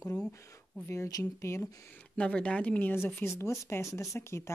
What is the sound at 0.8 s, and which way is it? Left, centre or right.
Speech, left.